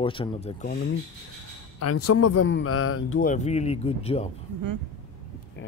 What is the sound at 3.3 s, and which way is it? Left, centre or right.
Speech, centre.